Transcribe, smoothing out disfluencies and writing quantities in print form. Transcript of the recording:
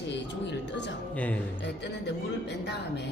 종이를 뜨죠. 예. 예, 뜨는데 물을 뺀 다음에.